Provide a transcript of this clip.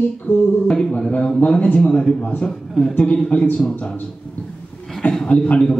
गीत भनेर मलाई नै जिम्मा लगाइदिनु भएको छ। त्यो गीत अलिकति सुनाउन चाहन्छु, अलिक खण्डेर।